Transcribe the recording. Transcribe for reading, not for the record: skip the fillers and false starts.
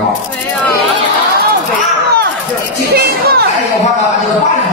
没有。听过。还有话这个半。